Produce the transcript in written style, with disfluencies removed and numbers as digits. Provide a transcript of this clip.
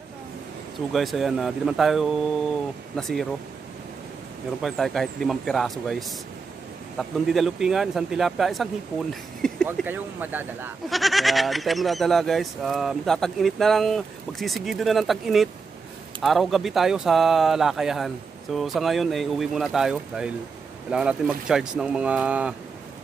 So guys, ayan na, di naman tayo na zero. Meron pa rin tayo kahit 5 piraso guys. Tatlong didalupingan, isang tilapia, isang hipon. Huwag kayong madadala. Kaya di tayo madadala guys. Magtatag-init na lang, magsisigido na ng tag-init. Araw-gabi tayo sa lakayahan. So sa ngayon ay uwi muna tayo dahil kailangan natin mag-charge ng mga